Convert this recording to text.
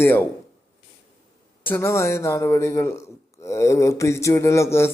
കർശനമായ നടപടികൾ, പിരിച്ചുവിടലൊക്കെ.